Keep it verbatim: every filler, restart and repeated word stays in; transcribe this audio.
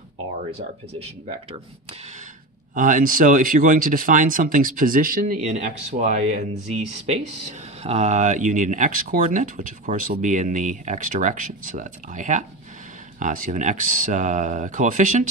R is our position vector. Uh, and so if you're going to define something's position in x, y, and z space, uh, you need an x coordinate, which of course will be in the x direction, so that's I hat. Uh, so you have an x uh, coefficient.